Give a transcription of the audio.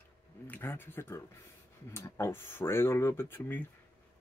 Kind of tastes like a Alfredo a little bit to me.